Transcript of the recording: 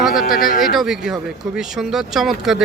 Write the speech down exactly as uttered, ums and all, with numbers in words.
হাজার টাকা এইটাও বিক্রি হবে। খুবই সুন্দর চমৎকার।